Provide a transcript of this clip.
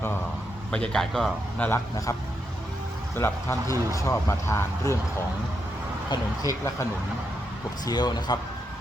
ก็บรรยากาศก็น่ารักนะครับ สำหรับท่านที่ชอบมาทานเรื่องของ ขนมเค้กและขนมขบเคี้ยวนะครับ